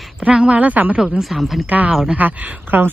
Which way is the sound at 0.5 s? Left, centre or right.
Right.